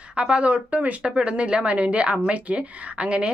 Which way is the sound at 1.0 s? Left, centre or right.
Right.